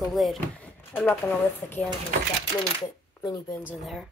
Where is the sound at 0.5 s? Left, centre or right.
Centre.